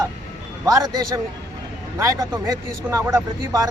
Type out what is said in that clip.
భారతదేశం నాయకత్వం ఏది తీసుకున్నా కూడా ప్రతి భారత.